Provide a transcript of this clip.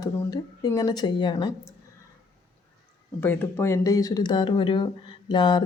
അതുകൊണ്ട് ഇങ്ങനെ ചെയ്യാണ്. അപ്പോൾ ഇതിപ്പോൾ എന്റെ ഈ ചുരിദാർ ഒരു ലാർജ്.